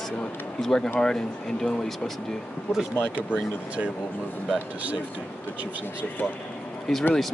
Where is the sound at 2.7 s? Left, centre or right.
Centre.